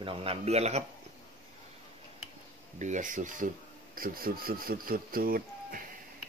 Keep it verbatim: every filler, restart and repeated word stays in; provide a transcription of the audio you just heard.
พี่น้องน้ำเดือดแล้วครับ เดือดสุดๆสุดๆสุดๆสุดๆสุด